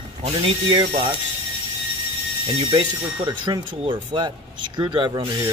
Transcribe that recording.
Underneath the airbox, and you basically put a trim tool or a flat screwdriver under here.